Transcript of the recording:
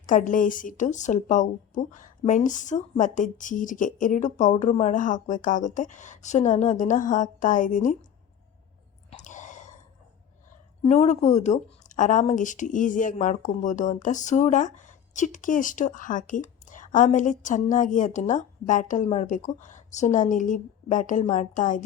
ಕಡಲೆ ಹಿಟ್ಟು, ಸ್ವಲ್ಪ ಉಪ್ಪು, ಮೆಣಸು ಮತ್ತು ಜೀರಿಗೆ ಎರಡು ಪೌಡ್ರು ಮಾಡಿ ಹಾಕಬೇಕಾಗುತ್ತೆ. ಸೊ ನಾನು ಅದನ್ನು ಹಾಕ್ತಾಯಿದ್ದೀನಿ. ನೋಡ್ಬೋದು ಆರಾಮಾಗಿ ಎಷ್ಟು ಈಸಿಯಾಗಿ ಮಾಡ್ಕೊಬೋದು ಅಂತ. ಸೋಡಾ ಚಿಟಿಕೆಯಷ್ಟು ಹಾಕಿ ಆಮೇಲೆ ಚೆನ್ನಾಗಿ ಅದನ್ನು ಬ್ಯಾಟಲ್ ಮಾಡಬೇಕು. ಸೊ ನಾನಿಲ್ಲಿ ಬ್ಯಾಟಲ್ ಮಾಡ್ತಾಯಿದ್ದೀನಿ.